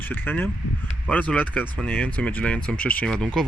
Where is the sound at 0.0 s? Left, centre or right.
Centre.